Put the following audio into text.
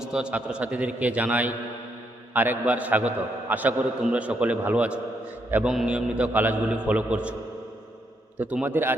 সমস্ত ছাত্রছাত্রীদেরকে জানাই আরেকবার স্বাগত। আশা করি তোমরা সকলে ভালো আছো এবং নিয়মিত ক্লাসগুলি ফলো করছো। তো তোমাদের।